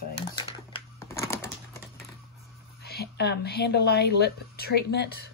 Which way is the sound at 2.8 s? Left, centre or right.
Left.